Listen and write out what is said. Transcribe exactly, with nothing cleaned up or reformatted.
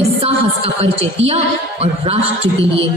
साहस का परिचय दिया और राष्ट्र के लिए।